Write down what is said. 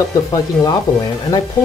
Up the fucking lava lamp and I pulled